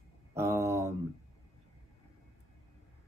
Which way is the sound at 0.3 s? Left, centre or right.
Centre.